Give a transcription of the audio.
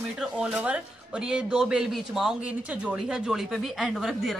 Metre all over. और ये दो बेल बीच में आऊंगी, नीचे जोड़ी है, जोड़ी पे भी एंड वर्क दे।